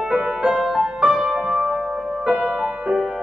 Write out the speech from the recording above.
(no speech)